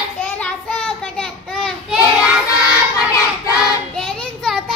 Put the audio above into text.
13 6 78, 13 6 78, 13.